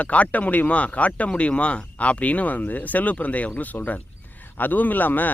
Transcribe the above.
காட்ட முடியுமா, காட்ட முடியுமா அப்படின்னு வந்து செல்வ பெருந்தகை அவர்கள் சொல்கிறார். அதுவும் இல்லாமல்